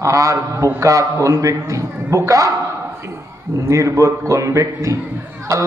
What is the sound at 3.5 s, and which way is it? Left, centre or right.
A man's voice, right.